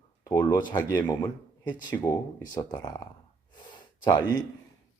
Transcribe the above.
돌로 자기의 몸을 해치고 있었더라. 자, 이